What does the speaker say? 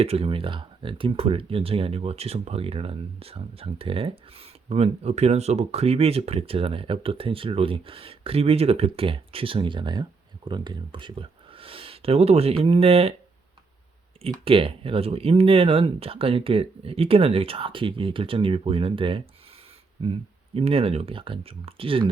쪽입니다. Dimple 연성이 아니고 취성파괴 일어난 상태. 보면 appearance of cleavage fracture잖아요. After tensile loading. Cleavage가 벽개 취성이잖아요. 그런 개념 보시고요. 자, 이것도 보시면 입내 입계 해가지고 입내는 약간 이렇게 입계는 여기 정확히 결정립이 보이는데 입내는 여기 약간 좀 찢어진.